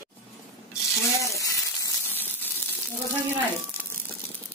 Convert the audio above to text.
Swear.